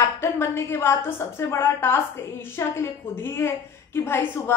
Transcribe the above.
Captain बनने के बाद तो सबसे बड़ा टास्क ईशा के लिए खुद ही है कि भाई सुबह।